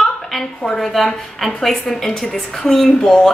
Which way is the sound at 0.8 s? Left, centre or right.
Centre.